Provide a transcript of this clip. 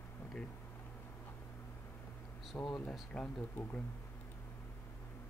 Okay, so let's run the program.